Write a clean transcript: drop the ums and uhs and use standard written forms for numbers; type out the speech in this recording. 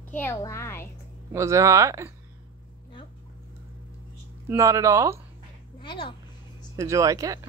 Can't lie. Was it hot? No. Not at all? Not at all. Did you like it?